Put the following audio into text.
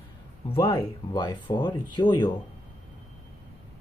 Y, Y for yo-yo.